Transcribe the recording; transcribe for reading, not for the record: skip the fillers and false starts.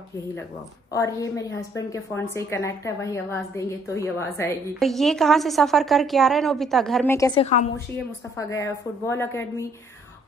यही लगवाओ। और ये मेरे हस्बैंड के फ़ोन से ही कनेक्ट है, वही आवाज़ देंगे तो ही आवाज़ आएगी। तो ये कहाँ से सफ़र करके आ रहा है नोबिता? घर में कैसे खामोशी है। मुस्तफ़ा गया है फुटबॉल अकेडमी।